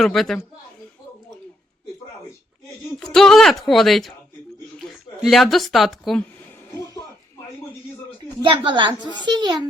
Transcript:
Робити? В туалет ходить. Для достатку. Для балансу вселенной.